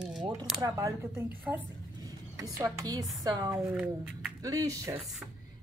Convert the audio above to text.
Outro trabalho que eu tenho que fazer. Isso aqui são lixas.